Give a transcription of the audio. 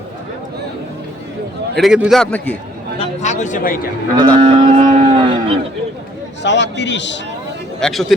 এটা কি দুই দাঁত নাকি? ফাঁক হয়েছে ভাই এটা। এটা দাঁত। 30.25। 130।